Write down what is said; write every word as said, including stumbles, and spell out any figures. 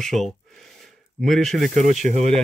Шел. Мы решили, короче говоря,